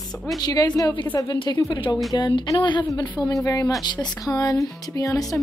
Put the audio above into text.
Which you guys know because I've been taking footage all weekend. I know I haven't been filming very much this con. To be honest, I'm